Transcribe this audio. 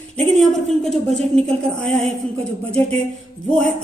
लेकिन यहाँ पर फिल्म का जो बजट निकल कर आया है, फिल्म का जो बजट है वो है।